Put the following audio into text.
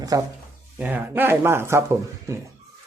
นะครับเนี่ยฮะง่ายมากครับผมนี่